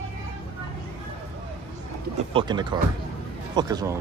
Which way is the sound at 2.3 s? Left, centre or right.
Centre.